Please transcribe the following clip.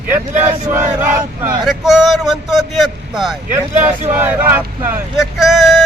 घेतल्याशिवाय राहत नाही. अरे कोण म्हणतो देत नाही? घेतल्याशिवाय राहत नाही. एक.